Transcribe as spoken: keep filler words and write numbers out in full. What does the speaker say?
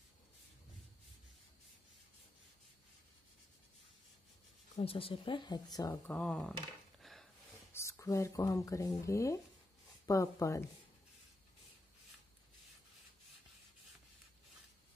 कौन सा शेप है? हेक्सागोन। स्क्वायर को हम करेंगे पर्पल।